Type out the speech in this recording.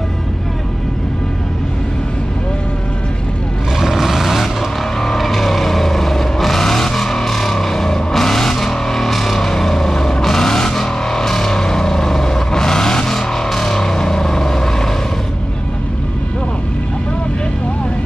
(no speech)